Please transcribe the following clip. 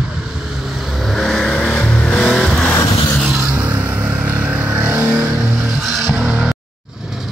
(no speech)